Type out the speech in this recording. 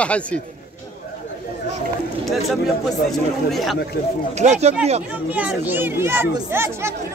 سيدي. 300 الزيتون مليحة. 300.